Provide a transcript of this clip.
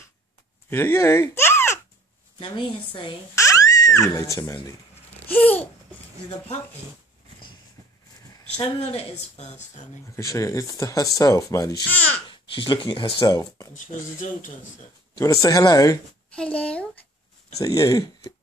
Is it you? Let me see. Show you later, Mandy. Is it the puppy? Show me what it is first, darling. I can show you. It's herself, Mandy. She's looking at herself. She was a daughter herself. Do you want to say hello? Hello. Is that you?